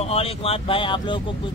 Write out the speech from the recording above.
और एक बात भाई, आप लोगों को कुछ।